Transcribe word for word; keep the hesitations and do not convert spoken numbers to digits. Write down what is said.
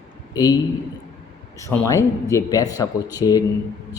এই সময় যে ব্যবসা করছেন।